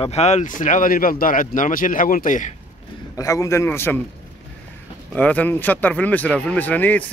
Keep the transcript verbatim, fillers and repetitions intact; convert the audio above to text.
بحال السلعة غادي نبان للدار عندنا، ماشي نلحقوا نطيح، نلحقوا نبدا نرشم، راه تنشطر في المشرى في المشرى نيت.